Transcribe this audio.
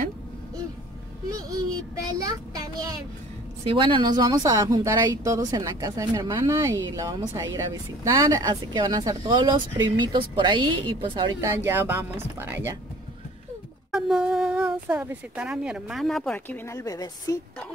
Y mi pelo también. Sí, bueno, nos vamos a juntar ahí todos en la casa de mi hermana y la vamos a ir a visitar. Así que van a estar todos los primitos por ahí y pues ahorita ya vamos para allá. Vamos a visitar a mi hermana. Por aquí viene el bebecito.